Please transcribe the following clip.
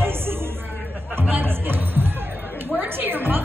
Let's get word to your mother.